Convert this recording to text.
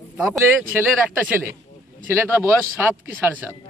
তারপরে ছেলের একটা ছেলে, ছেলেটার বয়স 7 কি 7.5।